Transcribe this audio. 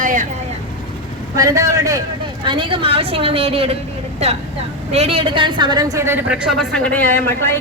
വനിതകളുടെ അനേകം ആവശ്യങ്ങൾ നേടിയെടുക്കാൻ സമരം ചെയ്ത ഒരു പ്രക്ഷോഭ സംഘടനയായ മഹിളാ.